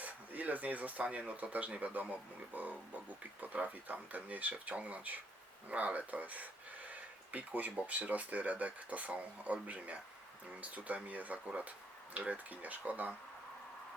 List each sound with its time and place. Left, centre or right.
0.0 s speech: right